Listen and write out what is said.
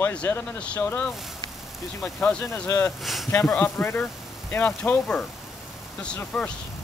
Wayzata, Minnesota, using my cousin as a camera operator in October. This is the first.